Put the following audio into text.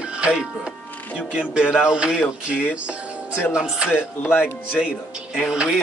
Paper, you can bet I will, kid. Till I'm set like Jada and Will.